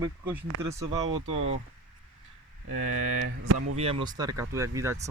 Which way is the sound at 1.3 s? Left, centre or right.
Right.